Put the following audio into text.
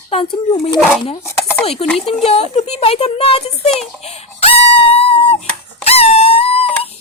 ตอนฉันอยู่ใหม่ๆนะสวยกว่านี้ตั้งเยอะ ดูพี่ไบร์ททำหน้าฉันสิ